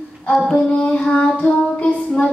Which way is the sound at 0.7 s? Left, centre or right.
Left.